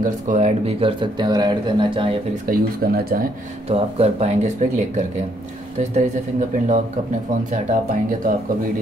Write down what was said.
को ऐड भी कर सकते हैं, अगर ऐड करना चाहें या फिर इसका यूज़ करना चाहें तो आप कर पाएंगे इस पर क्लिक करके। तो इस तरह से फिंगरप्रिंट लॉक अपने फ़ोन से हटा पाएंगे। तो आपका वीडियो।